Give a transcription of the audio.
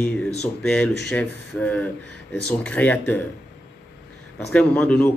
Son père, le chef, son créateur. Parce qu'à un moment donné, au